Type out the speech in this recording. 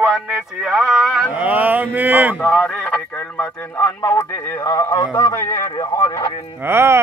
والنسيان. آمين. أو تحريف كلمة عن موضعها أو تغيير حرف.